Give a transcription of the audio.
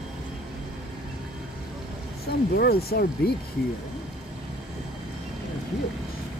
Some birds are big here. They're huge.